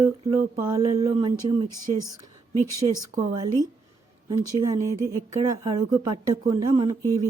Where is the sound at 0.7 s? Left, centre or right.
Centre.